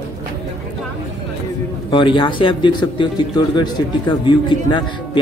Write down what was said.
और यहाँ से आप देख सकते हो चित्तौड़गढ़ सिटी का व्यू कितना।